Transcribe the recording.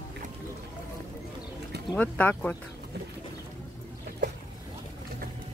Вот так вот.